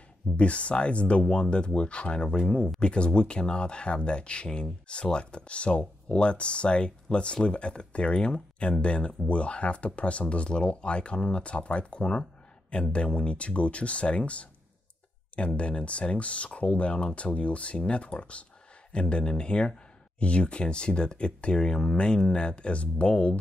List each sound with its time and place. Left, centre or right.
0.4 s speech: left